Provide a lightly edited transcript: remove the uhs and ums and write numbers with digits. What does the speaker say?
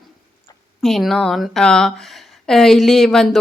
ಇನ್ನು ಇಲ್ಲಿ ಒಂದು.